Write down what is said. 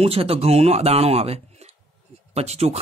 છે તો ઘઉંનો દાણો આવે, પછી ચોખા.